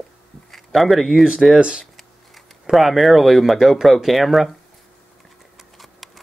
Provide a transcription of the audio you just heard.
I'm going to use this primarily with my GoPro camera.